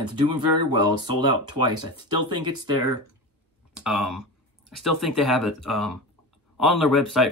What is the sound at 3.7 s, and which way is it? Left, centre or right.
Speech, centre.